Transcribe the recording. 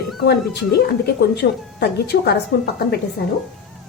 ఎక్కువ అనిపించింది, అందుకే కొంచెం తగ్గించి ఒక అర స్పూన్ పక్కన పెట్టేశాను.